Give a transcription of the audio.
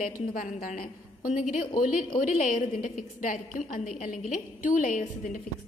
എന്ന് പറയുന്നത് എന്താണ്? ഒന്നുകിൽ ഒരു ലെയർ ഇതിന്റെ ഫിക്സ്ഡ് ആയിരിക്കും, അല്ലെങ്കിൽ ടു ലെയേഴ്സ് ഇതിന്റെ ഫിക്സ്ഡ്.